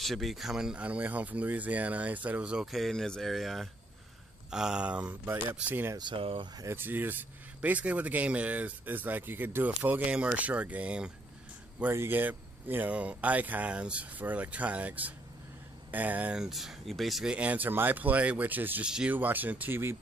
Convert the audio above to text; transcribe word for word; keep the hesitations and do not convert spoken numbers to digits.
Should be coming on the way home from Louisiana. He said it was okay in his area. Um, but yep, seen it. So it's just basically what the game is, is like you could do a full game or a short game where you get, you know, icons for electronics, and you basically answer my play, which is just you watching a T V.